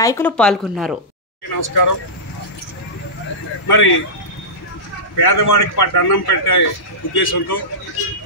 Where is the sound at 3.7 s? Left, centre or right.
Left.